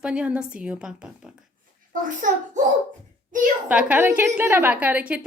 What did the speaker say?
Bunny nasıl yiyor? Bak bak bak. Baksana hop diyor. Bak hareketlere bak, hareketlere.